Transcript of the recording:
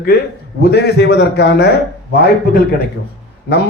உதவி செய்வதற்கான வாய்ப்புகள் கிடைக்கும். நம்ம.